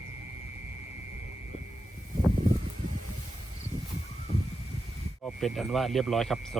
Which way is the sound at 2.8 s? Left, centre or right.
Right.